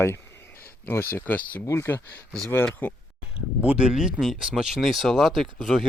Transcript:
Ось якась цибулька зверху. Буде літній смачний салатик з огірками.